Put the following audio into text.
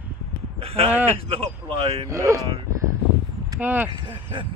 He's not playing, no.